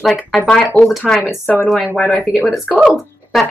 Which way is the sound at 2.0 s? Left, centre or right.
Centre.